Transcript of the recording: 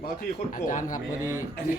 บ่าวที่คนโก อาจารย์ครับ พอดี